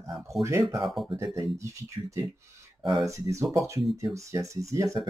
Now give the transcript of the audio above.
un projet ou par rapport peut-être à une difficulté. C'est des opportunités aussi à saisir. Ça peut